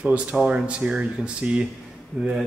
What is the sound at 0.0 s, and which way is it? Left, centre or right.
Speech, right.